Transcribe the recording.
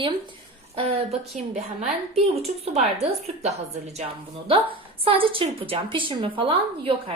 Bakayım bir hemen. 1,5 su bardağı sütle hazırlayacağım bunu da. Sadece çırpacağım. Pişirme falan yok.